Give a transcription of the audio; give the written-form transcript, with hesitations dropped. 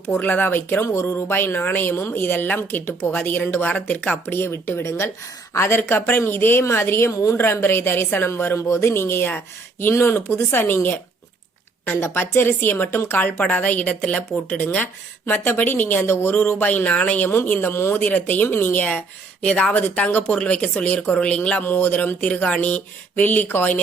பொருளை தான் வைக்கிறோம். 1 ரூபாய் நாணயமும் இதெல்லாம் கெட்டு போகாது. 2 வாரத்திற்கு அப்படியே விட்டு விடுங்கள். அதற்கப்புறம் இதே மாதிரியே மூன்றாம் பிறை தரிசனம் வரும்போது நீங்கள் இன்னொன்று புதுசாக நீங்கள் அந்த பச்சரிசியை மட்டும் கால்படாத இடத்துல போட்டுடுங்க. மற்றபடி நீங்கள் அந்த 1 ரூபாய் நாணயமும் இந்த மோதிரத்தையும் நீங்கள் ஏதாவது தங்க பொருள் வைக்க சொல்லியிருக்கிறோம் இல்லைங்களா, மோதிரம், திருகாணி, வெள்ளி காயின்.